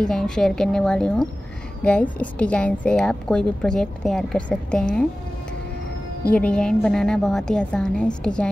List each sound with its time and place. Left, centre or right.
0.0 s a woman's voice: centre
6.3 s a woman's voice: centre